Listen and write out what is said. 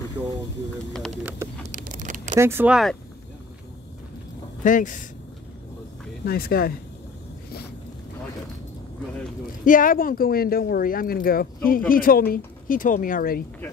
Control and do whatever you got to do. Thanks a lot. Thanks. Nice guy. Okay. Go ahead and go in. Yeah, I won't go in. Don't worry. I'm going to go. He told me. He told me already. Okay.